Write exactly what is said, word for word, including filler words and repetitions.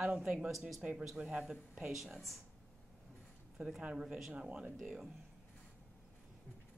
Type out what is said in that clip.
I don't think most newspapers would have the patience for the kind of revision I want to do.